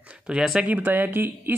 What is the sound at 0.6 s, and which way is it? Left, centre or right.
Speech, right.